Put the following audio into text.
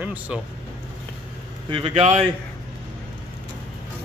So we have a guy.